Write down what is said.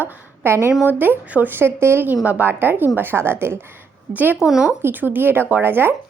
প্যানের মধ্যে সর্ষের তেল কিংবা বাটার কিংবা সাদা তেল, যে কোনো কিছু দিয়ে এটা করা যায়।